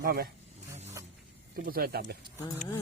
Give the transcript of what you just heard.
พ่อไหม ก็บ่ซอยตับเลย